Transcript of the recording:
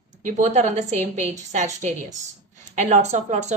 You both are on the same page, Sagittarius. And lots of